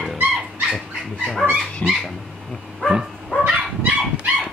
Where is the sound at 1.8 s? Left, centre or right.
Left.